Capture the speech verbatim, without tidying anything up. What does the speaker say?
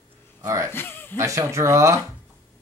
All right. I shall draw.